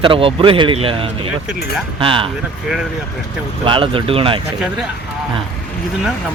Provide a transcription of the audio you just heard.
ಥರ ಒಬ್ಬರು ಹೇಳಿಲ್ಲ ನನಗೆ. ಹೇಳ್ತಿರ್ಲಿಲ್ಲ. ನೀವೇನೋ ಕೇಳಿದ್ರಿ ಆ ಪ್ರಶ್ನೆ ಉತ್ತರ. ಭಾಳ ದೊಡ್ಡ ಗುಣ ಆಕ್ಚುಲಿ. ಯಾಕೆಂದ್ರೆ ಇದನ್ನ ನಮ್ಮ.